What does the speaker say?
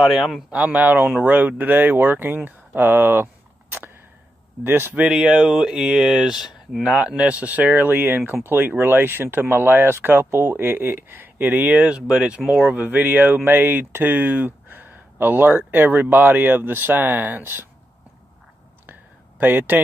I'm out on the road today working. This video is not necessarily in complete relation to my last couple. It is, but it's more of a video made to alert everybody of the signs. Pay attention.